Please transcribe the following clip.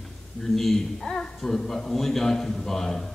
your need for what only God can provide.